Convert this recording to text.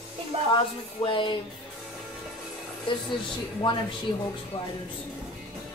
Cosmic Wave. This is one of She-Hulk's gliders.